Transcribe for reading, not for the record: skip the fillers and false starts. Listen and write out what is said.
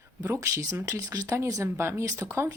Bruksizm, czyli zgrzytanie zębami, jest to konflikt.